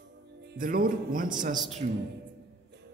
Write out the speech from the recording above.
The Lord wants us to